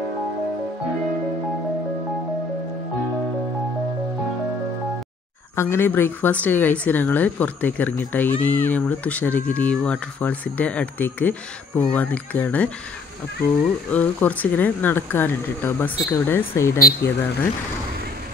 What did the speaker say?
അങ്ങനെ ബ്രേക്ക്ഫാസ്റ്റ് കഴിച്ച് ഞങ്ങൾ പുറത്തേക്ക് ഇറങ്ങിയിട്ടോ. ഇനി നമ്മൾ തുഷാരഗിരി വാട്ടർഫാൾസിന്റെ അടുത്തേക്ക് പോവാൻ നിൽക്കുകയാണ്. അപ്പോൾ കുറച്ചിങ്ങനെ നടക്കാനുണ്ട് കേട്ടോ. ബസ്സൊക്കെ ഇവിടെ സൈഡാക്കിയതാണ്.